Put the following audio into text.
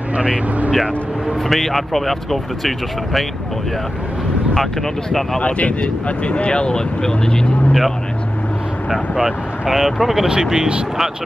I mean, yeah, for me, I'd probably have to go for the 2 just for the paint, but yeah, I can understand that logic. I take the yellow and put on the GT. Yeah. Yeah, right. Probably going to see Bees actually.